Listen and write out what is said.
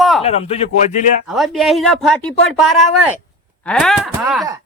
એટલે રમતુજી કોજી લે. હવે બેહી જા, ફાટી પડ પાર આવે. હે હા.